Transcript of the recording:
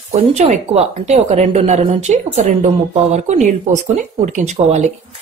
కొంచెం ఎక్కువ అంటే ఒక 2.5 నుంచి ఒక 2.75 వరకు నీళ్లు పోసుకుని ఉడికించుకోవాలి.